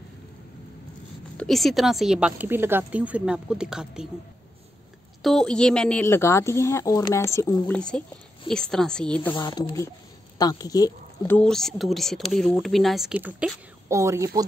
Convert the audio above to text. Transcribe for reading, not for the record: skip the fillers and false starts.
तो इसी तरह से ये बाकी भी लगाती हूँ, फिर मैं आपको दिखाती हूँ। तो ये मैंने लगा दिए हैं और मैं ऐसे उंगली से इस तरह से ये दबा दूँगी ताकि ये दूर से थोड़ी रूट भी ना इसकी टूटे और ये पौधा।